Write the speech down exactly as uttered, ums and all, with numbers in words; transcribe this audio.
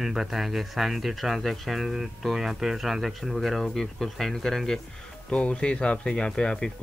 बताएंगे। Sign the transaction, तो यहाँ पे ट्रांजैक्शन वगैरह होगी उसको साइन करेंगे, तो उसी हिसाब से यहाँ पे आप इसको।